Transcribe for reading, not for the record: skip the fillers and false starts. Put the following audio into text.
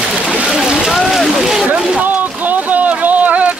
天皇皇后両陛。